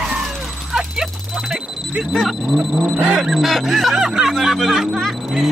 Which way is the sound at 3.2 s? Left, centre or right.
Centre.